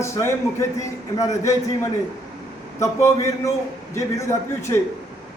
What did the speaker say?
સ્વયં મુખેથી, એમના હૃદયથી મને તપોવીરનું જે બિરુદ આપ્યું છે.